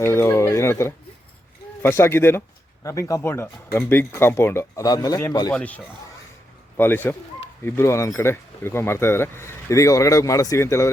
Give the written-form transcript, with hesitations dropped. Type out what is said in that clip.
ಇದು ಏನು ಹೇಳ್ತಾರೆ, first ಹಾಕಿದ್ದೇನು? Rubbing compound. Rubbing compound. ಅದಾದಮೇಲೆ ಪಾಲಿಶ್. ಪಾಲಿಶು. ಇಬ್ಬರು ಒಂದೊಂದು ಕಡೆ ಹಿಡ್ಕೊಂಡು ಮಾಡ್ತಾ ಇದ್ದಾರೆ. ಇದೀಗ ಹೊರಗಡೆ ಹೋಗಿ ಮಾಡಿಸ್ತೀವಿ ಅಂತ ಹೇಳಿದ್ರೆ.